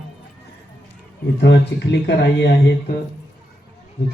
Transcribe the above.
इथं चिखलीकर आई आहेत.